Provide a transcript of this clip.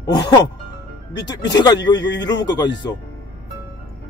밑에가 이거 이런 것까지 있어.